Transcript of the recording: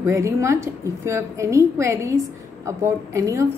Very much. If you have any queries about any of